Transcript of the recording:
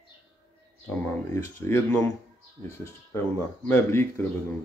Tam mamy jeszcze jedną. Jest jeszcze pełna mebli, które będą